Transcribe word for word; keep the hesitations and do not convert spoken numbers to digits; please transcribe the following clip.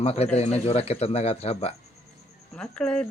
ಮಕ್ಳಿದ್ರೆ ಇನ್ನೂ ಜೋರಕ್ಕೆ ತಂದಾಗ ಆತ್ರ ಹಬ್ಬ. ಮಕ್ಳು.